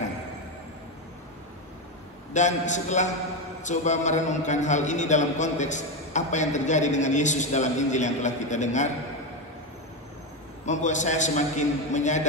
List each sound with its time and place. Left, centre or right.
2.3 s a man's voice: left
10.6 s a man's voice: left